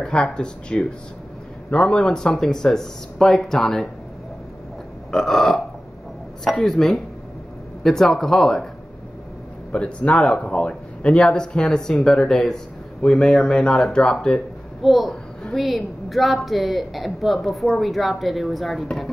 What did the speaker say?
Cactus juice. Normally when something says spiked on it, excuse me, it's alcoholic. But it's not alcoholic. And yeah, this can has seen better days. We may or may not have dropped it. Well, we dropped it, but before we dropped it, it was already been.